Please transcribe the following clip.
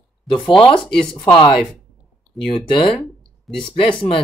The force is 5 Newton, displacement